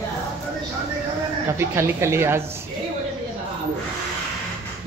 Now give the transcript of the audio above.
काफ़ी खाली खाली है आज।